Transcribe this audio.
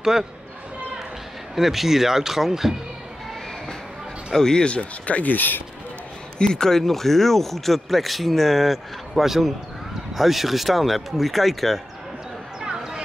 En dan heb je hier de uitgang. Oh, hier is het. Kijk eens. Hier kan je nog heel goed de plek zien waar zo'n huisje gestaan heeft. Moet je kijken.